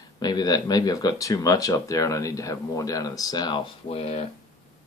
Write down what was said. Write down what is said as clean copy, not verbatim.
Maybe I've got too much up there and I need to have more down in the south where